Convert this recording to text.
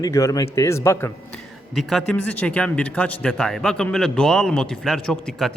Görmekteyiz. Bakın, dikkatimizi çeken birkaç detay. Bakın, böyle doğal motifler çok dikkat.